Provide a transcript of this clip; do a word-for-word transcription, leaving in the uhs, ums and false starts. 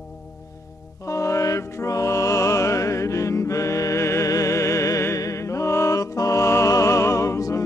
I've tried in vain a thousand.